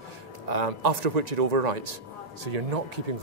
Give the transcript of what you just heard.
After which it overwrites. So you're not keeping